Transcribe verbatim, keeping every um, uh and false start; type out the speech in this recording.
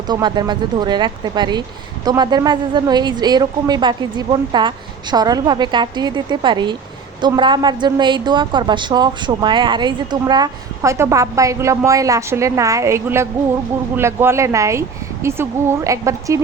তোমাদের মাঝে ধরে রাখতে পারি, তোমাদের মাঝে যেন এই এরকমই বাকি জীবনটা সরলভাবে কাটিয়ে দিতে পারি। তোমরা আমার জন্য এই দোয়া করবা সব সময়। আর এই যে তোমরা হয়তো ভাববা এগুলো ময়লা, আসলে না, এগুলা গুড়, গুড়গুলা গলে নাই, কিছু গুড় একবার চিনি।